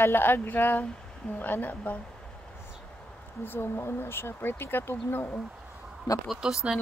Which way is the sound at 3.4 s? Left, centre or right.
Left.